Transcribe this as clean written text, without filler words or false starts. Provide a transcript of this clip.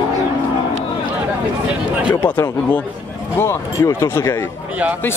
Meu patrão, tudo bom? Bom. E hoje trouxe o que aí? Tem